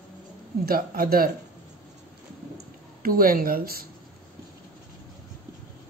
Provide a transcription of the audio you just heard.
The other two angles.